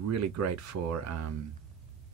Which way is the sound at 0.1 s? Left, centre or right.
Right.